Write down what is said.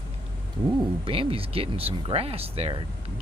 Ooh, Bambi's getting some grass there.